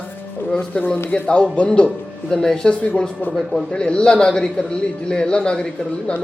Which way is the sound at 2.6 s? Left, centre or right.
Centre.